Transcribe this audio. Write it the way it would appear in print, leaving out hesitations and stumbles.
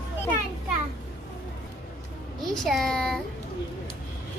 Isha.